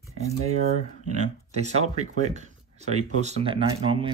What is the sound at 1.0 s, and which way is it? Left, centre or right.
Speech, right.